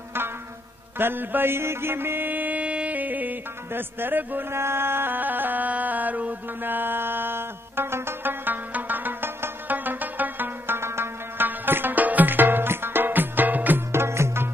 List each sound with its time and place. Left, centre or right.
0.9 s mantra: right
4.5 s music: right
13.9 s music: right